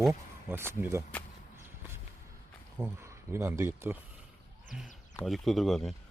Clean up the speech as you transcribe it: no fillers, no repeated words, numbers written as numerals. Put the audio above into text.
왔습니다. 여긴 안 되겠다. 아직도 들어가네.